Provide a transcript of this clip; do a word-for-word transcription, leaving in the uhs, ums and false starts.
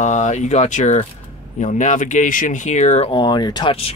Uh, you got your you know, navigation here on your touch.